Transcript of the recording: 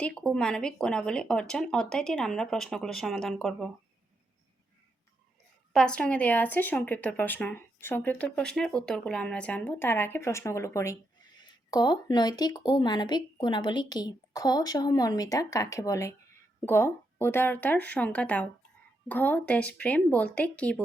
ও মানবিক গুণাবলী অর্জন অধ্যায়টির আমরা প্রশ্নগুলো সমাধান করব। 5 রঙে দেওয়া আছে সংক্ষিপ্ত প্রশ্ন। সংক্ষিপ্ত প্রশ্নের উত্তরগুলো আমরা জানবো, তার আগে প্রশ্নগুলো পড়ি। ক, নৈতিক ও মানবিক গুণাবলী কি? খ, সহমর্মিতা কাকে বলে? গ, উদারতার সংজ্ঞা দাও। ঘ, দেশপ্রেম বলতে কি?